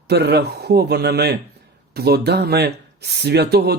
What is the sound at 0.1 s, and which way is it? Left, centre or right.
Speech, right.